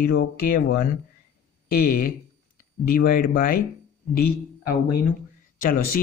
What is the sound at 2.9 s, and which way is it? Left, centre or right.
Speech, left.